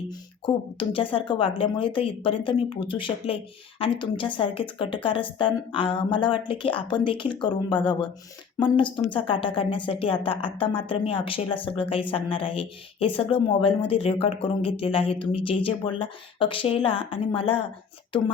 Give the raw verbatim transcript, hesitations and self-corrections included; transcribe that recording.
खूप तुमच्यासारखं वागल्यामुळे तर इथपर्यंत मी पोचू शकले आणि तुमच्यासारखेच कटकारस्थान मला वाटलं की आपण देखील करून बघावं, म्हणूनच तुमचा काटा काढण्यासाठी आता आत्ता मात्र मी अक्षयला सगळं काही सांगणार आहे. हे सगळं मोबाईलमध्ये रेकॉर्ड करून घेतलेलं आहे. तुम्ही जे जे बोलला अक्षयला आणि मला तुम्हा.